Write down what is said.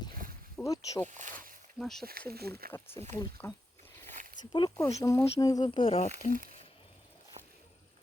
Лучок. Наша цибулька, цибулька. Цибульку вже можна і вибирати.